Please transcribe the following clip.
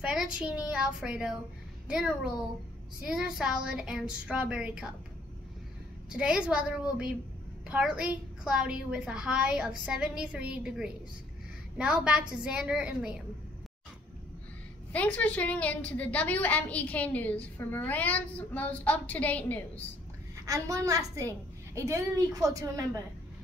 Fettuccine Alfredo, dinner roll, Caesar salad, and strawberry cup. Today's weather will be partly cloudy with a high of 73 degrees. Now back to Xander and Liam. Thanks for tuning in to the WMEK News for Moran's most up-to-date news. And one last thing, a daily quote to remember.